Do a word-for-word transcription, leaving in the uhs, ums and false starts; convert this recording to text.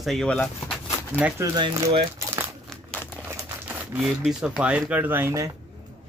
ये वाला। Next design जो है ये भी सफ़ायर का डिज़ाइन है।